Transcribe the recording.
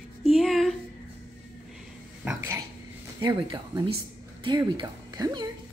Yeah. Okay, there we go. There we go. Come here.